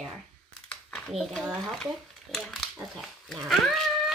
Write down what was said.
You need a little help there? Yeah. Okay, now.